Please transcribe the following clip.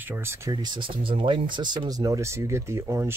Door security systems and lighting systems. Notice you get the orange